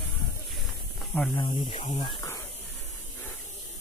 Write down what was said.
Guardano di San Marco.